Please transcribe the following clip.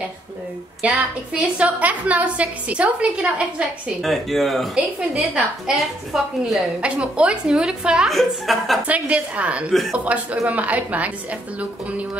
Echt leuk. Ja, ik vind je zo echt nou sexy. Zo vind ik je nou echt sexy. Hey, yo. Ik vind dit nou echt fucking leuk. Als je me ooit een huwelijk vraagt, trek dit aan. Of als je het ooit bij me uitmaakt. Het is echt de look om nieuwe